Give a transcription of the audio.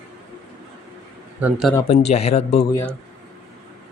नंतर आपण जाहिरात बघूया.